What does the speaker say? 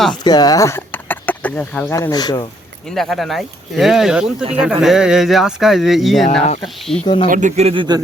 খাল কাটে নাই তো। ইন্দা কাটা নাই। কোন তুটি কাটা নাই? এই যে আজকে যে ইয়ে না ই কোন অর্ধেক করে দিতে।